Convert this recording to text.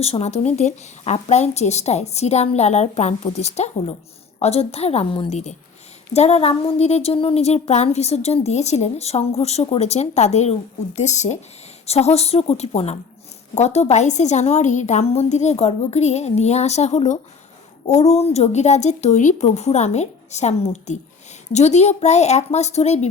সনাতনীদের আপ্রাণ চেষ্টায় শ্রীরাম লালার প্রাণ প্রতিষ্ঠা হলো অযোধ্যার রাম মন্দিরে। যারা রাম মন্দিরের জন্য নিজের প্রাণ বিসর্জন দিয়েছিলেন, সংঘর্ষ করেছেন, তাদের উদ্দেশ্যে সহস্র কোটি প্রণাম। গত 22শে জানুয়ারি রাম মন্দিরের গর্ভগৃহে নিয়ে আসা হলো অরুণ যোগীরাজের তৈরি প্রভু রামের শ্যামমূর্তি। যদিও প্রায় এক মাস ধরে।